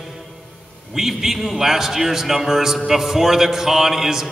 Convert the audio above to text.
We've beaten last year's numbers before the con is